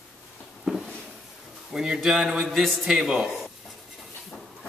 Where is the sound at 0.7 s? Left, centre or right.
Centre.